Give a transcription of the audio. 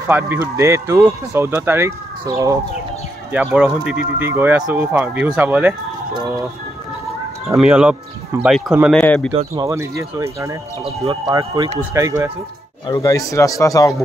ফাট বিহু ডে 2, 14 তাৰিখ। চ' এতিয়া বৰষুণ তিতি তিতি গৈ আছোঁ বিহু চাবলৈ। চ' আমি অলপ বাইকখন মানে ভিতৰত সোমাব নিদিয়ে, চ' সেইকাৰণে অলপ দূৰত পাৰ্ক কৰি খোজকাঢ়ি গৈ আছোঁ। আৰু গাইছ, ৰাস্তা চাওক।